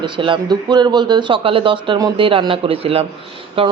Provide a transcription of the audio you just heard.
করেছিলাম। দুপুরের বলতে সকালে 10টার মধ্যেই রান্না করেছিলাম, কারণ।